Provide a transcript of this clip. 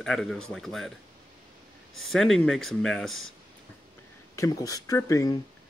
Additives like lead. Sanding makes a mess. Chemical stripping.